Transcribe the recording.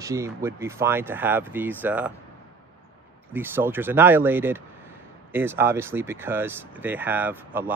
Regime would be fine to have these soldiers annihilated is obviously because they have a lot.